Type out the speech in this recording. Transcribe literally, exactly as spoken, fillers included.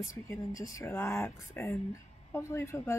This weekend and just relax and hopefully feel better.